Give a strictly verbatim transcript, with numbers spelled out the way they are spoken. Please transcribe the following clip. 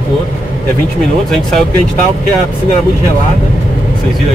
Pro outro. É vinte minutos, a gente saiu porque a gente tava, porque a piscina era muito gelada. Vocês viram.